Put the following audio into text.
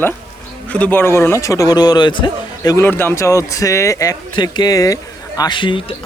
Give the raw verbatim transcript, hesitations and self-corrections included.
শুধু বড় গরু না, ছোট গরুও রয়েছে। এগুলোর দাম চাওয়া হচ্ছে এক থেকে আশি।